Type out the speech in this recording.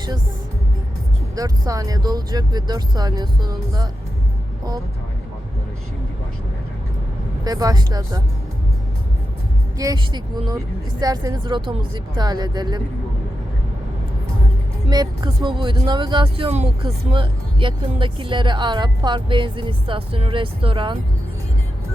4 saniye dolacak ve 4 saniye sonunda hop Talimatları şimdi başlayacak. Ve başladı. Geçtik bunu. İsterseniz rotamızı iptal edelim. Bir yolu yönünde. Map kısmı buydu. Navigasyon mu kısmı yakındakileri ara, park, benzin istasyonu, restoran.